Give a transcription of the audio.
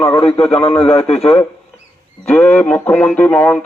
নাগরিকদের জানানো যাইতেছে যে মুখ্যমন্ত্রী।